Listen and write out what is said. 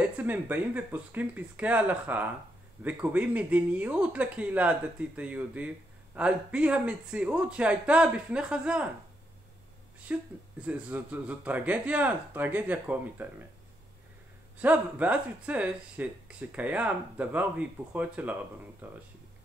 בעצם הם באים ופוסקים פסקי הלכה וקובעים מדיניות לקהילה הדתית היהודית על פי המציאות שהייתה בפני חז"ל. פשוט, זו טרגדיה קומית האמת. עכשיו, ואז יוצא שכשקיים דבר והיפוכו אצל הרבנות הראשית.